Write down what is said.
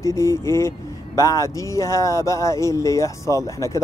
يبتدي إيه بعديها بقى إيه اللي يحصل؟ إحنا كده.